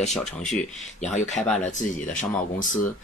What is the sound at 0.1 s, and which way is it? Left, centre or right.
Speech, centre.